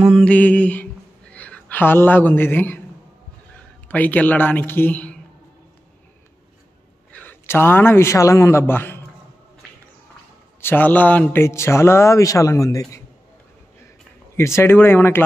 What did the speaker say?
ఉంది, హాల్ లాగా ఉంది ఇది. పైకి వెళ్ళడానికి చాలా విశాలంగా ఉంది అబ్బా, చాలా అంటే చాలా విశాలంగా ఉంది. ఇటు సైడ్ కూడా ఏమైనా.